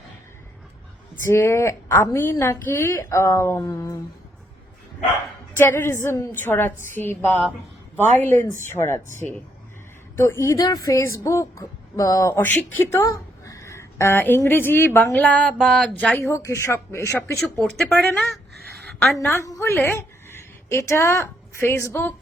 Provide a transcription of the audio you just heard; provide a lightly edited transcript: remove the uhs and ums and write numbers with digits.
যে আমি নাকি টেররিজম ছড়াচ্ছি বা ভায়োলেন্স ছড়াচ্ছি। তো ইদার ফেসবুক অশিক্ষিত, ইংরেজি, বাংলা বা যাই হোক এসব কিছু পড়তে পারে না, আর না হলে এটা ফেসবুক।